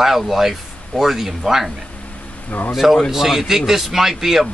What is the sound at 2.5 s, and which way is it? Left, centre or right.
Speech, left.